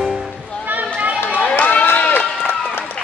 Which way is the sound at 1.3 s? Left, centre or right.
Left.